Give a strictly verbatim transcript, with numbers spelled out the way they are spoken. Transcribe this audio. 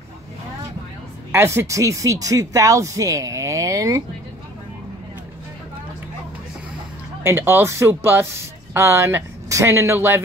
As a T C two thousand. And also bus um, ten and eleven.